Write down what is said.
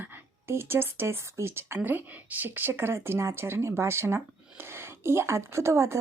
Teachers day speech, ಅಂದರೆ ಶಿಕ್ಷಕರ ದಿನಾಚರಣೆ ಭಾಷಣ. ಈ ಅದ್ಭುತವಾದ.